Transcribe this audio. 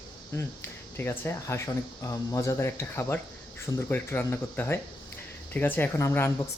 ঠিক আছে, হাঁস অনেক মজাদার একটা খাবার, সুন্দর করে একটু রান্না করতে হয়। ঠিক আছে, এখন আমরা আনবক্স।